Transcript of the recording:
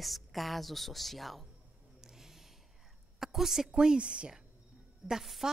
Descaso social. A consequência da falta.